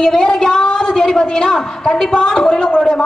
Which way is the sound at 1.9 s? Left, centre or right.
Centre.